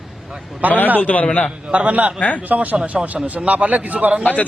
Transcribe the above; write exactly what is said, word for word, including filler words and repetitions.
পারবেন না? বলতে পারবে না। পারবেন না? হ্যাঁ? সমস্যা নাই, সমস্যা নাই, না পারলে কিছু করার নাই। আচ্ছা।